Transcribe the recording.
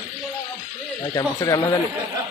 ආයි කැම්පස් එකට යන්න හදන්නේ.